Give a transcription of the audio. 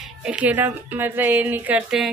अकेला मतलब ये नहीं करते हैं।